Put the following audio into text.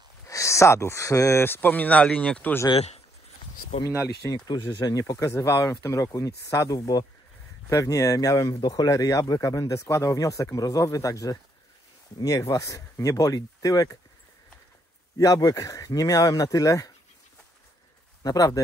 Z sadów. Wspominaliście niektórzy, że nie pokazywałem w tym roku nic z sadów, bo pewnie miałem do cholery jabłek, a będę składał wniosek mrozowy, także niech was nie boli tyłek. Jabłek nie miałem na tyle. Naprawdę.